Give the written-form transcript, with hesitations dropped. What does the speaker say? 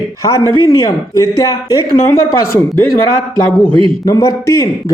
हा नवीन नियम येत्या 1 नोव्हेंबर पासून देशभरात लागू होईल. नंबर 3.